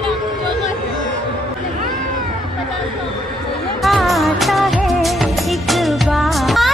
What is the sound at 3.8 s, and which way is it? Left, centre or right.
Music, centre.